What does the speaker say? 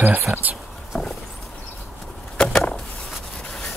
Perfect.